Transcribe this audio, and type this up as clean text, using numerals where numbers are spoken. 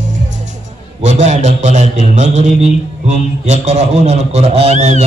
Wa ba'da salatil maghribi hum yaqra'una al-Qur'ana.